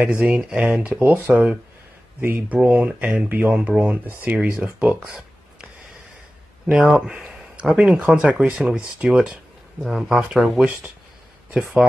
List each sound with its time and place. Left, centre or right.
0.0 s speech: right
4.6 s speech: centre
6.7 s speech: centre
10.6 s speech: centre